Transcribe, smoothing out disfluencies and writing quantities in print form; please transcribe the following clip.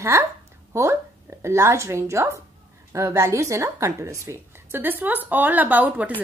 Have whole large range of values in a continuous way. So this was all about what is